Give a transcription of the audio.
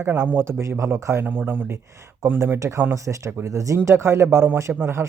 কারণ আম্মু অত বেশি ভালো খায় না, মোটামুটি কম দামেরটা খাওয়ানোর চেষ্টা করি। তো জিঙ্কটা খাইলে 12 মাসে আপনার হাঁস।